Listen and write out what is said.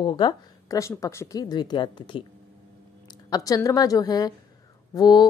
होगा कृष्ण पक्ष की द्वितीया तिथि। अब चंद्रमा जो है वो